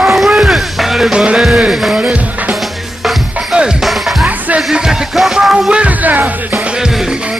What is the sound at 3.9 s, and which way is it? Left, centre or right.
Music, centre.